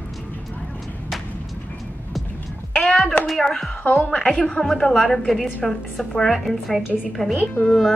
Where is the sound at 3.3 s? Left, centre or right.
Centre.